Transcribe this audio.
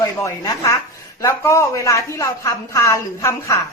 บ่อยๆนะคะ แล้วก็เวลาที่เราทำทานหรือทำขาย